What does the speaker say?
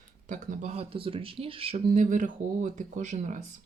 Так набагато зручніше, щоб не вираховувати кожен раз.